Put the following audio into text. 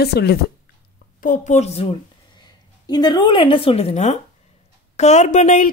சொல்லுது போப்போர்ட்ஸ் ரூல். இந்த ரூல் என்ன சொல்லுதுன்னா, கார்பனைல்